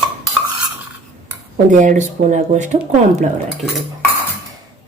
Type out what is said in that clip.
ಒಂದು 2 ಸ್ಪೂನ್ ಆಗುವಷ್ಟು ಕಾರ್ನ್ಫ್ಲವರ್ ಹಾಕಿದ್ದೇನೆ.